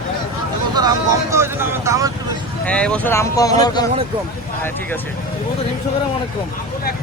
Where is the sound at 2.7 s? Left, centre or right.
Centre.